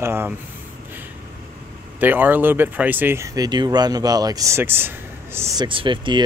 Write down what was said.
They are a little bit pricey. They do run about like $650.